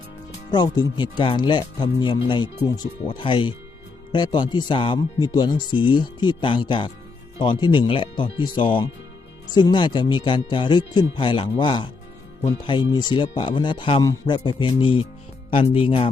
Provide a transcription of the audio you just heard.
เล่าถึงเหตุการณ์และธรรมเนียมในกรุงสุโขทัย และตอนที่ 3 มีตัวหนังสือที่ต่างจากตอนที่ 1 และตอนที่ 2 ซึ่งน่าจะมีการจารึกขึ้นภายหลังว่า คนไทยมีศิลปะวัฒนธรรมและประเพณีอันดีงาม